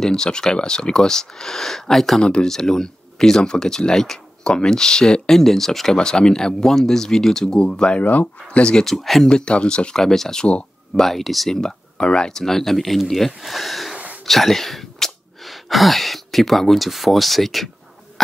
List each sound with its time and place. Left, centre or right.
0.0 s speech: centre
5.3 s speech: centre
5.9 s speech: centre
8.0 s speech: left
8.5 s speech: left
8.8 s speech: centre
9.2 s speech: left
9.9 s speech: centre
12.0 s speech: left
12.3 s speech: centre